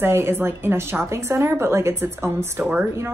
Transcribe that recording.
Is like in a shopping center, but like it's its own store, you know.